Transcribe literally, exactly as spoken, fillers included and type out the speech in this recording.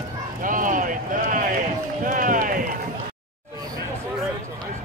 Nice, nice, nice.